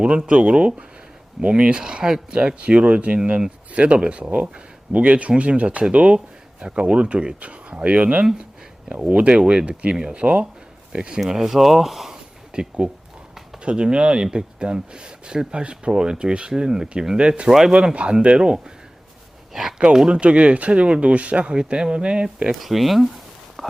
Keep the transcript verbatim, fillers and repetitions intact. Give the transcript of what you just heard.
오른쪽으로 몸이 살짝 기울어져 있는 셋업에서 무게 중심 자체도 약간 오른쪽에 있죠. 아이언은 오 대 오의 느낌이어서 백스윙을 해서 딛고 쳐주면 임팩트 한 칠, 팔십 퍼센트가 왼쪽에 실리는 느낌인데, 드라이버는 반대로 약간 오른쪽에 체중을 두고 시작하기 때문에 백스윙.